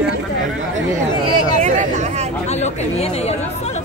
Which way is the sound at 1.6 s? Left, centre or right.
Right.